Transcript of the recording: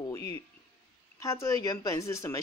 玉，它这原本是什么？